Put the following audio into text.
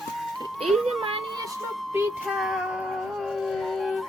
এই যে মা নিয়ে আসলো পিঠা।